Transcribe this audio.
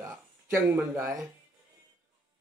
Cheng man dai.